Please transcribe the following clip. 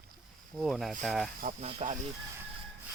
โอ้หน้าตา ครับหน้าตาดี